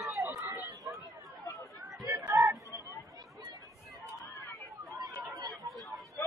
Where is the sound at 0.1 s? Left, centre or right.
Right.